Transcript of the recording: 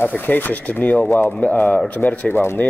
Efficacious to kneel while, or to meditate while kneeling.